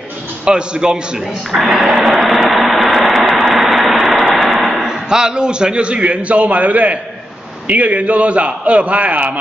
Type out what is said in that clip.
20公尺。它的路程就是圆周嘛，对不对？一个圆周多少？2派 r 嘛。